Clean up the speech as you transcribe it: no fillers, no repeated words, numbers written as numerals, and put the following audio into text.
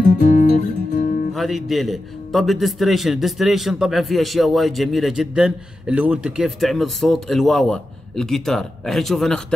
هذه ال delay. طب ال distortion، ال distortion طبعا في أشياء وايد جميلة جدا، اللي هو انت كيف تعمل صوت الواوا الجيتار. الحين شوف أنا.